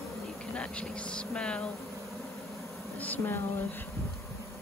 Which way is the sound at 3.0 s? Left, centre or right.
Left.